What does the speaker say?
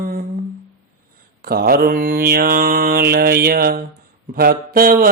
కారుణ్యాలయ భక్తవ.